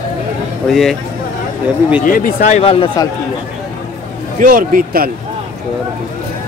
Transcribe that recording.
और ये भी बीतल। ये भी साहिवाल नस्ल की है, प्योर बीतल। प्योर बीतल।